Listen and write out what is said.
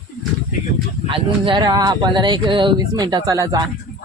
अजून जरा 15 एक 20 मिनिटं चालायचा.